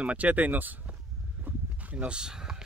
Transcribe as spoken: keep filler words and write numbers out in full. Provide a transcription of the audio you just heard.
El machete y nos, y nos.